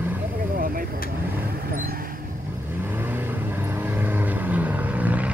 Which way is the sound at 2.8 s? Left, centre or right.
Right.